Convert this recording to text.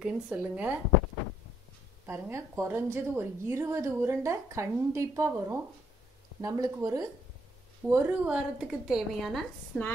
இருக்குன்னு சொல்லுங்கள். பாருங்கள், குறைஞ்சது ஒரு 20 உருண்டை கண்டிப்பாக வரும். நம்மளுக்கு ஒரு வாரத்துக்கு தேவையான ஸ்நாக்ஸ்.